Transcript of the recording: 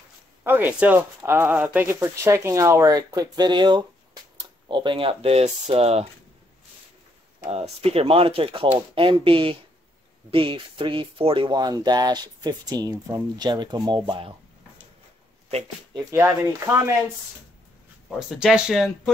Okay, so thank you for checking our quick video opening up this speaker monitor called MB-B341-15 from Jericho Mobile. If you have any comments or suggestion, put